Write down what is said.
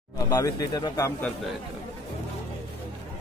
22 लिटरवर काम करता येतं.